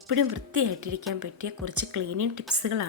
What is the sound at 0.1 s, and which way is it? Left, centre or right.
A woman's voice, right.